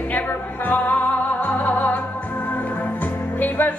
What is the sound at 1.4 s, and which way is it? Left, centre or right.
Music, left.